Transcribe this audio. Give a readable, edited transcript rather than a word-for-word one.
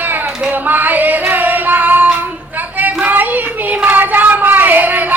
ग माहेरला, जाते माई मी माझ्या माहेरला.